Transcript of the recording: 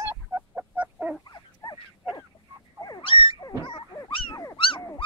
(no speech)